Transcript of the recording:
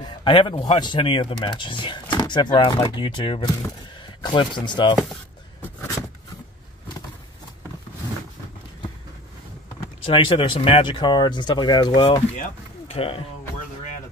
I haven't watched any of the matches yet, except for on like YouTube and clips and stuff. So now you said there's some magic cards and stuff like that as well? Yep. Okay. Where they're at.